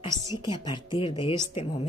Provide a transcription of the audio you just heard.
Así que a partir de este momento,